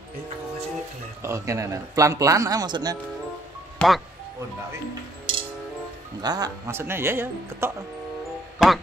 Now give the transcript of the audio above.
Aku kasih. Oke, nah, nah. Pelan-pelan ah maksudnya. Oh, enggak, weh. Enggak, maksudnya ya, ya, ketok.